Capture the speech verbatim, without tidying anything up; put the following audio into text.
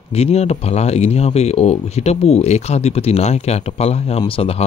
ගිනියාට පලා ගිනියාවේ හිටපු ඒකාධිපති නායකයාට පලා යාම සඳහා.